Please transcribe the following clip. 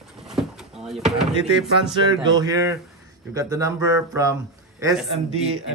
DTA Prancer, go here. You got the number from SMD.